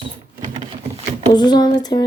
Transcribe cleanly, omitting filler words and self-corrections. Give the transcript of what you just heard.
Uzun zamandır.